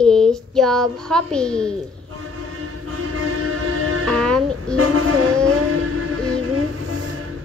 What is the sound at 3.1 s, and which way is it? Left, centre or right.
Music, right.